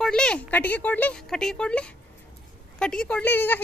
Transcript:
ಕೊಡ್ಲಿ, ಕಟ್ಟಿಗೆ ಕೊಡ್ಲಿ, ಕಟ್ಟಿಗೆ ಕೊಡ್ಲಿ, ಕಟ್ಟಿಗೆ ಕೊಡ್ಲಿ. ಈಗ.